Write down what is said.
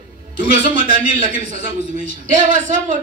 Tungesoma Danieli lakini saa zangu zimeisha. Ndewa somo.